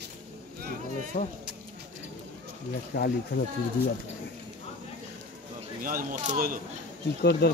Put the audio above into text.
का लिखल है? टिकट दर।